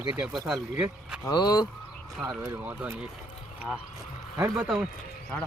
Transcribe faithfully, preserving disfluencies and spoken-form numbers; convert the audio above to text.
કે પસાર લીધે. હો. સારું, હેડ, વાંધો નહીં. હા. હેડ, બતાવું. હાડો.